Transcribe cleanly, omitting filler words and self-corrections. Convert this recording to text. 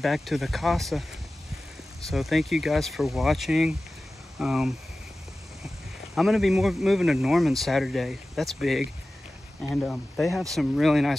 Back to the casa. So thank you guys for watching. I'm gonna be moving to Norman Saturday. That's big. And they have some really nice